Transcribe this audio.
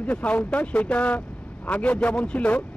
যে সাউন্ডটা সেটা আগে যেমন ছিল।